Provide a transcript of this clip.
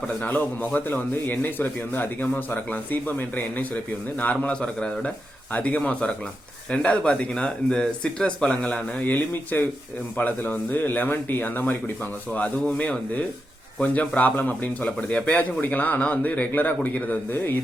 சாப்பிட்றதுனால உங்கள் முகத்தில் வந்து எண்ணெய் சுரப்பி வந்து அதிகமாக சுரக்கலாம். சீபம் என்ற எண்ணெய் சுரப்பி வந்து நார்மலாக சுரக்கிறத விட அதிகமாக சுரக்கலாம். ரெண்டாவது பார்த்தீங்கன்னா இந்த சிட்ரஸ் பழங்களான எலுமிச்சை பழத்தில் வந்து லெமன் டீ அந்த மாதிரி குடிப்பாங்க. ஸோ அதுவுமே வந்து கொஞ்சம் ப்ராப்ளம் அப்படின்னு சொல்லப்படுது. எப்பயாச்சும் குடிக்கலாம், ஆனால் வந்து ரெகுலராக குடிக்கிறது வந்து.